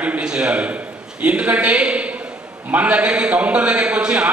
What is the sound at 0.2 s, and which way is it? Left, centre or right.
A man's voice, centre.